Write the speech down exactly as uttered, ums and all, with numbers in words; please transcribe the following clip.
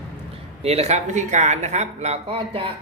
นี่แหละครับวิธีการนะครับ เราก็จะ